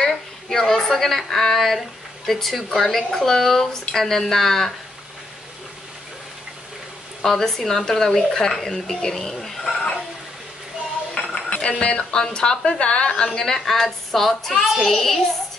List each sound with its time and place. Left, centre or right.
0.0 s a woman's voice: centre
7.2 s a woman's voice: centre
11.1 s dishes: left
12.2 s a woman's voice: centre